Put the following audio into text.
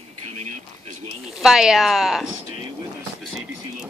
Coming up as well. Fire! Stay with us. The CBC.